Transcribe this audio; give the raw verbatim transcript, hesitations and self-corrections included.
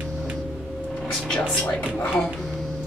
Looks just like him though.